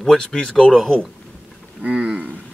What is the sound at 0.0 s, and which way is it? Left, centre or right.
Speech, centre.